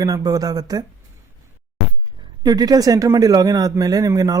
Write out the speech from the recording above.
ಆಗಬಹುದಾಗುತ್ತೆ. ನೀವು details enter ಮಾಡಿ login ಆದಮೇಲೆ ನಿಮಗೆ ನಾಲ್ಕು.